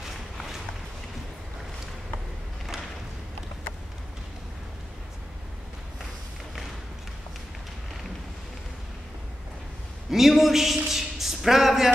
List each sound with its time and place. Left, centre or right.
10.1 s a man's voice: centre